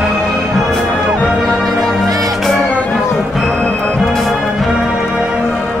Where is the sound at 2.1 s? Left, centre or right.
Right.